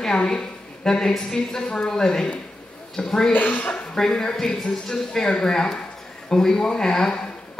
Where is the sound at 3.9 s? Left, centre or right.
Left.